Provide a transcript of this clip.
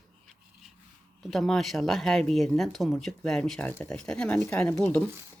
Bu da maşallah her bir yerinden tomurcuk vermiş arkadaşlar. Hemen bir tane buldum.